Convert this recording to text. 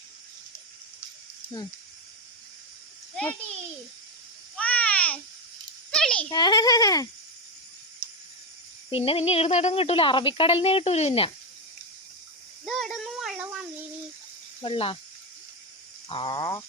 Ready. 1, 3. പിന്നെ നിന്നെ ഈടുന്നിടം കിട്ടൂല, അറബിക്കടലിനെ കിട്ടൂല നിന്നെ. വെള്ളം വന്നിനി. വെള്ള. ആ.